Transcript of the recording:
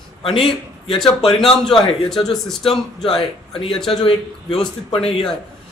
आणि याचा परिणाम जो आहे, याचा जो सिस्टम जो आहे आणि याचा जो एक व्यवस्थितपणे हे आहे.